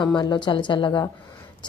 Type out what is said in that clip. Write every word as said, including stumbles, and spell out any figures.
సమ్మర్లో చల్ల చల్లగా.